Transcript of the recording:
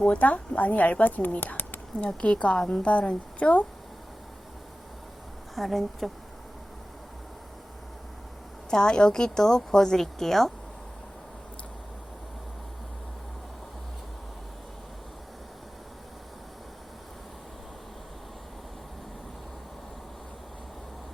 보다 많이 얇아집니다. 여기가 안 바른 쪽, 바른 쪽. 자, 여기도 부어드릴게요.